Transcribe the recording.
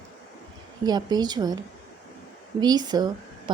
या पेजवर वि. स.